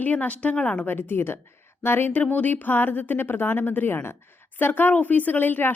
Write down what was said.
വലിയ നഷ്ടങ്ങളാണ് വരുത്തിയത്. നരേന്ദ്രമോദി ഭാരതത്തിന്റെ പ്രധാനമന്ത്രിയാണ്. സർക്കാർ ഓഫീസുകളിൽ.